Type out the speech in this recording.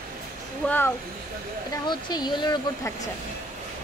Wow, এটা হচ্ছে ইয়েলোর উপর থাকছে।